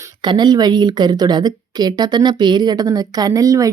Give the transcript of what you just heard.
കനൽ വഴിയിൽ കരുത്തോടെ, അത് കേട്ടാൽ തന്നെ, പേര് കേട്ടാൽ തന്നെ കനൽ വഴി.